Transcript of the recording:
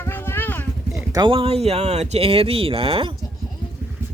Kawan ayah, Cik Harry lah.